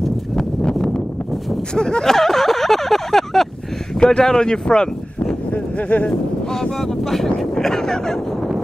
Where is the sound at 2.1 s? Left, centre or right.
Centre.